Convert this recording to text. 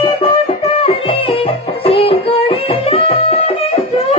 মনটারে সে করিল।